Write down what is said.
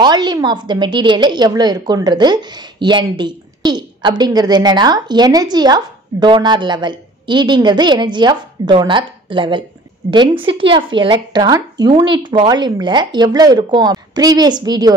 Volume of the material எவ்வளோ இருக்குன்றது என்டி. அப்படிங்கிறது என்னன்னா energy of donor level. இடிங்கிறது energy of donor level. Density of electron unit வால்யூமில் எவ்வளோ இருக்கும்? Previous video.